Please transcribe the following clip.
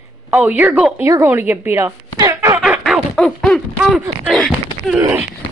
Oh, you're going to get beat up.